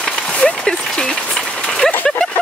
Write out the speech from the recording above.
His cheeks.